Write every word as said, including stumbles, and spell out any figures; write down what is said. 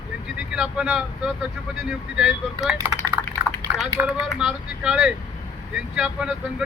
यांची देखील आपण सहसचिवपदी नियुक्ती जाहीर करतोय. त्याचबरोबर मारुती काळे यांची आपण संघ.